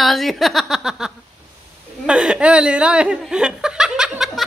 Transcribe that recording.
Así. Lira.